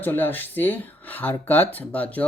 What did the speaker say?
চলে আসছি হারকাত বা।